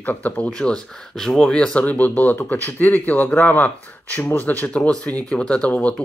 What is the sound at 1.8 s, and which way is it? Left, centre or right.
Speech, left.